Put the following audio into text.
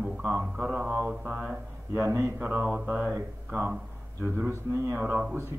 वो काम कर रहा होता है या नहीं कर रहा होता है, एक काम जो दुरुस्त नहीं है और आप उसी।